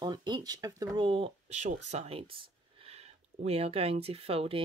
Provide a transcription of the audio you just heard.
On each of the raw short sides, we are going to fold